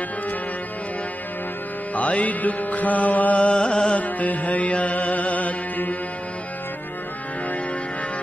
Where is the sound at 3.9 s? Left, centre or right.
Left.